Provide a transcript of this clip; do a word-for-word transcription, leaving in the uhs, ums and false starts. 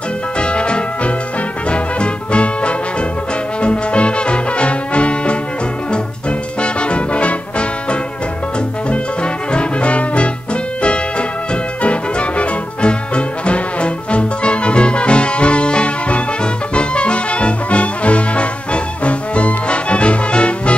(no speech)